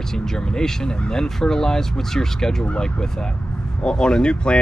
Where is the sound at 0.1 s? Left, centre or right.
Centre.